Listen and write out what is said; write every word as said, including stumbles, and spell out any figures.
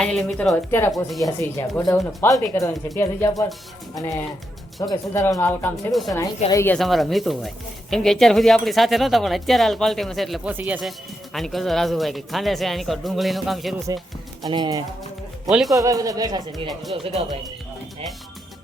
Finally મિત્રો, અત્યારે પહોંચી ગયા છે જ્યાં ગોડાઉન પાલટી કરવાની છે તે જગ્યા પર. અને જો કે સુધારવાનું હાલ કામ શરૂ છે ને અહીં રહી ગયા છે અમારા મિતુભાઈ, કેમ કે અત્યાર સુધી આપણી સાથે નહોતા, પણ અત્યારે હાલ પાલટીમાં છે એટલે પહોંચી ગયા છે. આની કરજો રાજુભાઈ કે ખાંડે છે, આની કોઈ ડુંગળીનું કામ શરૂ છે અને ઓલી કોઈ ભાઈ બધા બેઠા છે નિરાંતે. જો જગાભાઈ હે.